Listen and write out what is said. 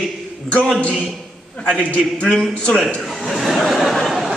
Gandhi avec des plumes sur la tête.